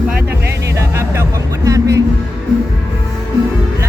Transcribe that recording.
มาจากไหนนี่นะครับ เจ้าของผลงานเพลง